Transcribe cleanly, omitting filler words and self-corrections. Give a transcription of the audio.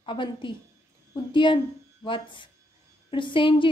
Avanti, Udyan Vats, Prasenjit.